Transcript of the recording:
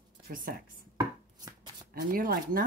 for sex. And you're like, no.